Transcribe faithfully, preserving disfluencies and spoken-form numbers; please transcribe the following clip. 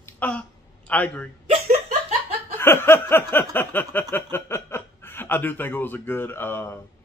Uh, I agree. I do think it was a good uh,